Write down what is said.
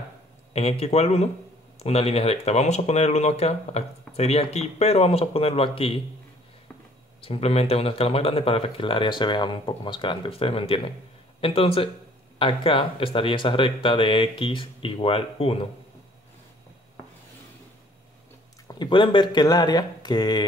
En x igual 1, una línea recta. Vamos a poner el 1 acá, sería aquí, pero vamos a ponerlo aquí. Simplemente a una escala más grande para que el área se vea un poco más grande, ustedes me entienden. Entonces, acá estaría esa recta de x igual 1. Y pueden ver que el área que